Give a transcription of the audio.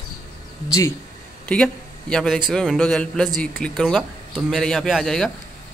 G, ठीक है। यहाँ पे देख सकते हो Windows L plus G click करूँगा तो मेरे यहाँ पे आ जाएगा।